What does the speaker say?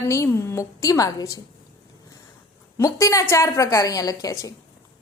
મુક્તિ માગે છે. મુક્તિના ચાર પ્રકાર અહીંયા લખ્યા છે.